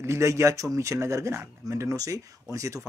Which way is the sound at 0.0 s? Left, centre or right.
Right.